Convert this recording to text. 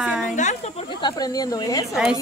Un gasto porque está aprendiendo eso.